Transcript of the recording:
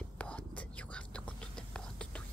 Pot, you have to go to the pot to.